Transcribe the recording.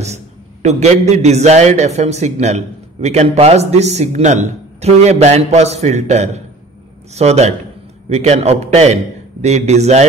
To get the desired FM signal, we can pass this signal through a bandpass filter so that we can obtain the desired